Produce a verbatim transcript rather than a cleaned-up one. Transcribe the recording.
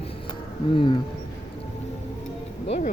М. Боже.